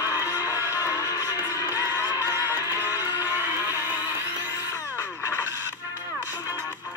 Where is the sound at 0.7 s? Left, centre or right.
Left.